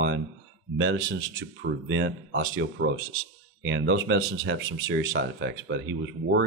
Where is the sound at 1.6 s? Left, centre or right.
Right.